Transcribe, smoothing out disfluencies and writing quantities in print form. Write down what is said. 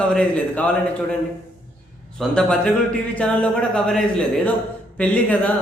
Coverage లేదు. కావాలంటే చూడండి, సొంత పత్రికలు టీవీ ఛానల్లో కూడా కవరేజ్ లేదు. ఏదో పెళ్ళి కదా,